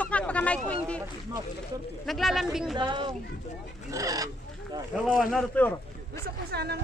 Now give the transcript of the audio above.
Nga, pagkamay ko hindi. Naglalambing daw. يلا وين نار الطيورة. Gusto ko sana.